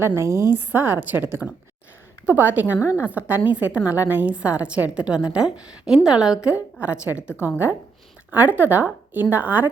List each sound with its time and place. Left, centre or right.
0.2 s a woman's voice: right
0.7 s a woman's voice: right
7.2 s a woman's voice: left
8.3 s a woman's voice: right